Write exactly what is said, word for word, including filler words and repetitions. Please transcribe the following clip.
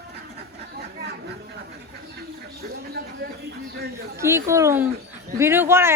কি করুম, ভিডিও করা।